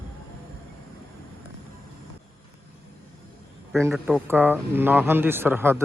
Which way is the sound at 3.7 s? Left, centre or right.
Centre.